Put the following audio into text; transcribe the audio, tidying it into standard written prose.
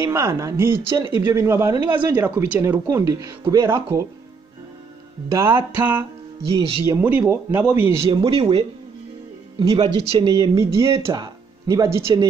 Imana ibyo bintu abantu ntibazongera kubikenera ukundi, kubera ko Data yinjiye muri bo, nabo binjiye muri we, ntibagikeneye mediator, ntibagikeneye.